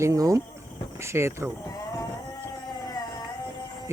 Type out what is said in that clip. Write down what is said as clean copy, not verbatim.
ലിംഗവും ക്ഷേത്രവും.